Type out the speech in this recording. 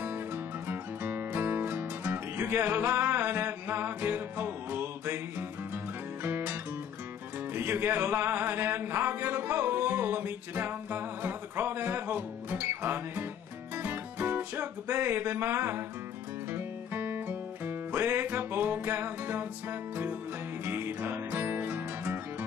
You get a line and I'll get a pole, babe. You get a line and I'll get a pole. I'll meet you down by the crawdad hole, honey. Sugar baby mine. Wake up, old gal, you done slept too late, honey.